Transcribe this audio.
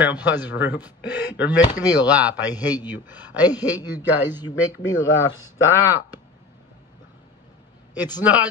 Grandma's roof. You're making me laugh. I hate you. I hate you guys. You make me laugh. Stop. It's not.